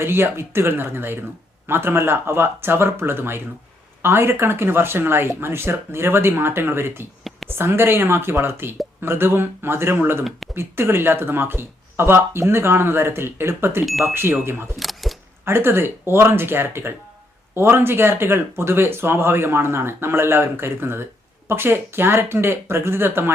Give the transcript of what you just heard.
വലിയ വിത്തുകൾ നിറഞ്ഞതായിരുന്നു. മാത്രമല്ല അവ ചവർപ്പുള്ളതുമായിരുന്നു. ആയിരക്കണക്കിന് വർഷങ്ങളായി മനുഷ്യർ നിരവധി മാറ്റങ്ങൾ വരുത്തി സങ്കരയിനമാക്കി വളർത്തി മൃദുവും മധുരമുള്ളതും വിത്തുകളില്ലാത്തതുമാക്കി അവ ഇന്ന് കാണുന്ന തരത്തിൽ എളുപ്പത്തിൽ ഭക്ഷ്യയോഗ്യമാക്കി. അടുത്തത് ഓറഞ്ച് ക്യാരറ്റുകൾ. ഓറഞ്ച് ക്യാരറ്റുകൾ പൊതുവെ സ്വാഭാവികമാണെന്നാണ് നമ്മളെല്ലാവരും കരുതുന്നത്. പക്ഷേ ക്യാരറ്റിന്റെ പ്രകൃതിദത്തമായ